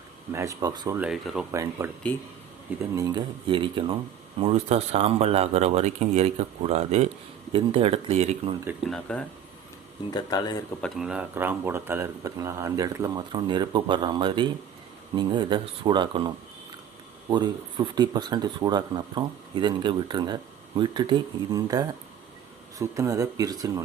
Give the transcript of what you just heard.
Match பாக்ஸோ லைட்டரோ பயன்படுத்தி இதை நீங்கள் எரிக்கணும். முழுசாக சாம்பல் ஆகிற வரைக்கும் எரிக்கக்கூடாது. எந்த இடத்துல எரிக்கணும்னு கேட்டிங்கனாக்கா, இந்த தலை இருக்குது பார்த்தீங்களா, கிராம்போட தலை இருக்குது பார்த்தீங்களா, அந்த இடத்துல மாத்திரம் நெருப்பு படுற மாதிரி நீங்கள் இதை சூடாக்கணும். ஒரு 50% சூடாக்கின அப்புறம் இதை நீங்கள் விட்டுருங்க. விட்டுட்டு இந்த சுற்றினதை பிரிச்சுடணும்.